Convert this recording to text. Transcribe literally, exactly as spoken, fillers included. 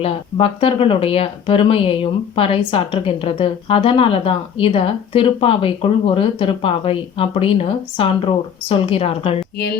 பக்தர்களுடைய பெருமையையும் பறைசாற்றுகின்றது. அதனால தான் இத திருப்பாவைக்குள் ஒரு திருப்பாவை அப்படின்னு சான்றோர் சொல்கிறார்கள்.